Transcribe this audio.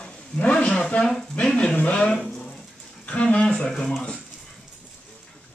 Moi, j'entends bien des rumeurs. Comment ça a commencé?